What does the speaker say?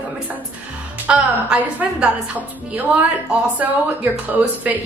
That makes sense. I just find that that has helped me a lot. Also, your clothes fit